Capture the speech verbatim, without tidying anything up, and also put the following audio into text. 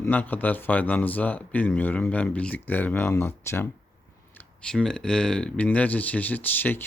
Ne kadar faydanıza bilmiyorum. Ben bildiklerimi anlatacağım. Şimdi e, binlerce çeşit çiçek.